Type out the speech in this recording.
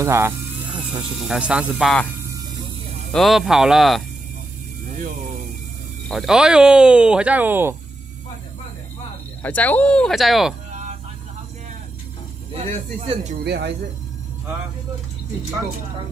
多少？还38。哦，跑了。没有。好，哎呦，还在哦，还在哦，还在哦。你这是现煮的还是？啊。